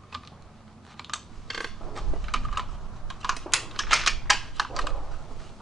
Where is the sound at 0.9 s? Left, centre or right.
Centre.